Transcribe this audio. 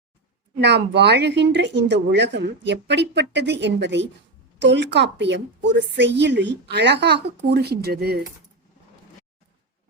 நாம் வாழுகின்ற இந்த உலகம் எப்படிப்பட்டது என்பதைத் தொல்காப்பியம் ஒரு செய்யுளில் அழகாகக் கூறுகின்றது.